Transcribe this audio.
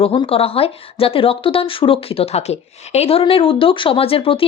গ্রহণ করা হয় যাতে রক্তদান সুরক্ষিত থাকে। এই ধরনের উদ্যোগ সমাজের প্রতি।